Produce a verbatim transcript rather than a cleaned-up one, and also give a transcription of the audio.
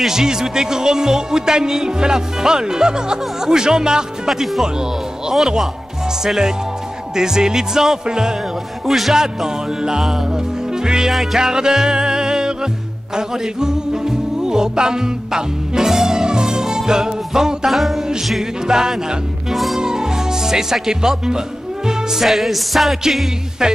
Gise ou des gros mots, où Dany fait la folle, où Jean-Marc batifole. Endroit select des élites en fleurs, où j'attends là, puis un quart d'heure, un rendez-vous au pam pam, devant un jus de banane. C'est ça qui est pop, c'est ça qui fait.